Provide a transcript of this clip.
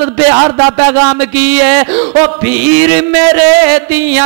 پیار دا پیغام کی اے؟ او پیر میرے دیاں۔